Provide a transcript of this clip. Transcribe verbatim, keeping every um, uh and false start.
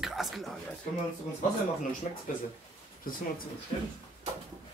Gras gelagert. Das können wir uns doch ins Wasser machen, dann schmeckt's besser. Das ist immer zu bestimmt.